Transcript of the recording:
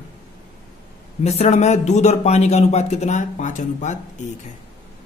मिश्रण में दूध और पानी का अनुपात कितना है? 5:1 है।